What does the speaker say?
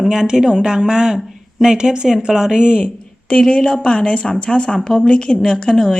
ลงานที่โด่งดังมาก ในเทพเซียนกลอรี่ ตีลี่เล่อป่าในสามชาติสามภพลิขิตเหนือเขนย